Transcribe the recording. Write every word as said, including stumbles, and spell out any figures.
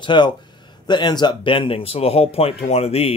toe that ends up bending. So the whole point to one of these